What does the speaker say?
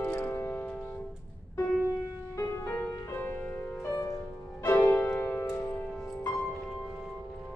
(no speech)